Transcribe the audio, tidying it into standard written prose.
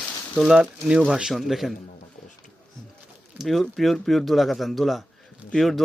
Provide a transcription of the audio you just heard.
দোলার new version দেখেন, pure pure pure দোলা কাতান, দোলা pure.